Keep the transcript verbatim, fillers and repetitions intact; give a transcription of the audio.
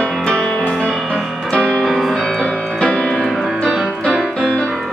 (no speech)